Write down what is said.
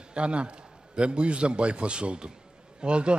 Canım. Ben bu yüzden bypass oldum. Oldu.